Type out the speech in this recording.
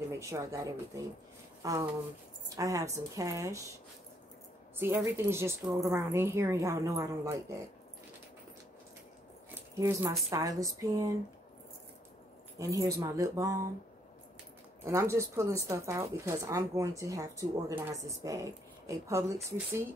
To make sure I got everything. I have some cash. See, everything's just thrown around in here, and y'all know I don't like that. Here's my stylus pen, and here's my lip balm. And I'm just pulling stuff out because I'm going to have to organize this bag. A Publix receipt.